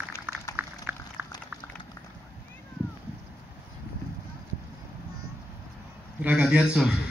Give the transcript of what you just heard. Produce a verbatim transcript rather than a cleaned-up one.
Draga djeco,